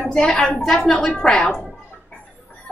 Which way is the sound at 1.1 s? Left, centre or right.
Centre.